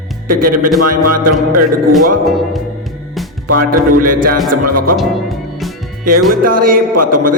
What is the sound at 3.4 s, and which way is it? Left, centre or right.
Speech, right.